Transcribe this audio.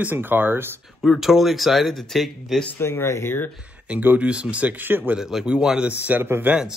Cars. We were totally excited to take this thing right here and go do some sick shit with it. Like, we wanted to set up events.